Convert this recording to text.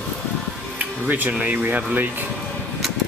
Originally we had a leak.